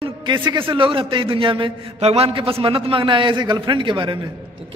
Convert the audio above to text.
कैसे कैसे लोग रहते हैं दुनिया में, भगवान के पास मन्नत मांगना है ऐसे गर्लफ्रेंड के बारे में।